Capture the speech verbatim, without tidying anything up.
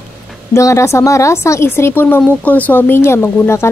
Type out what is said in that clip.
Dengan rasa marah, sang istri pun memukul suaminya menggunakan